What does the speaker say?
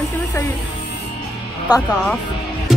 I'm gonna say fuck off.